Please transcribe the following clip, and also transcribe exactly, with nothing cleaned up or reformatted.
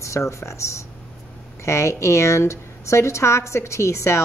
Surface. Okay, and cytotoxic T cells.